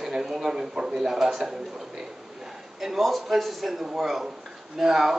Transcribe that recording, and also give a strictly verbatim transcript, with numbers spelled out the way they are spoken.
En el mundo, no importe la raza, no importe nada. In most places in the world now,